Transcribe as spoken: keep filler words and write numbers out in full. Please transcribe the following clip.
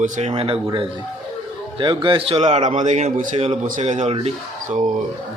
বৈশাখী মেলাটা ঘুরে আসি। যাই হোক গাইস, চলো। আর আমাদের এখানে বসে গেলো, বসে গেছে অলরেডি। সো।